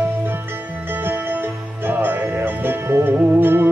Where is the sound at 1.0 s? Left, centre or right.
Right.